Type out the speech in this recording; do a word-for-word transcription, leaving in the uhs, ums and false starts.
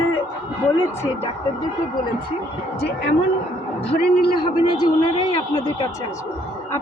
বলেছি, ডাক্তারদেরকে বলেছি যে এমন ধরে নিলে হবে না যে ওনারাই আপনাদের কাছে আসবে।